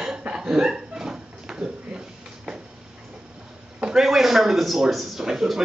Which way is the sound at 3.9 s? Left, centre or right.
Centre.